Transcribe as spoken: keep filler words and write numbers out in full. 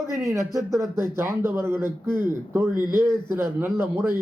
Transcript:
ரோகிணி நட்சத்திரத்தை சார்ந்தவர்களுக்கு தொழிலிலே சிலர் நல்ல முறை.